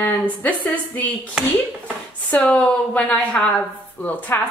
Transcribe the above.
And this is the key. So when I have little